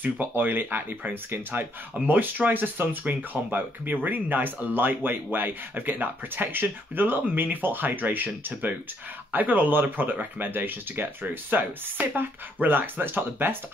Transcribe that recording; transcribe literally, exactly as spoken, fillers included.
Super oily, acne prone skin type, a moisturizer sunscreen combo. It can be a really nice lightweight way of getting that protection with a little meaningful hydration to boot. I've got a lot of product recommendations to get through, so sit back, relax, and let's talk the best